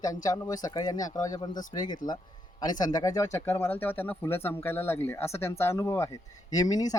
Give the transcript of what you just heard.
त्यांचा अनुभव, सकाळी यांनी 11 वाजेपर्यंत स्प्रे घेतला आणि संध्याकाळी जेव्हा चक्कर मारायला तेव्हा त्यांना फुलं चमकायला लागले, असा त्यांचा अनुभव आहे. हे मी नाही.